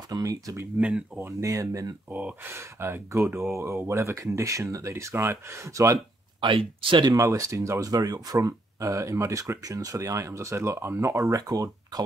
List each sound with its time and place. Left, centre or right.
0.1 s speech: right
0.7 s speech: centre
1.4 s speech: right
2.0 s speech: centre
2.5 s speech: right
6.4 s speech: right
6.8 s speech: right
7.2 s speech: right